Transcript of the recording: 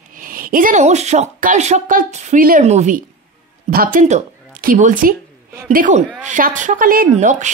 এ যেন সকাল সকাল থ্রিলার মুভি। ভাবছেন তো কি বলছি? দেখুন, সাত সকালে।